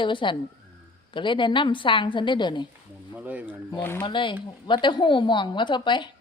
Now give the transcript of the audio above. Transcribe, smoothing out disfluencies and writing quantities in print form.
ว่าซั่น ก็เลยได้นำช่างซั่นเด้อเดี๋ยวนี้ หมุนมาเลยแม่นบ่ หมุนมาเลย ว่าแต่ฮู้หม่องว่าเถาะไป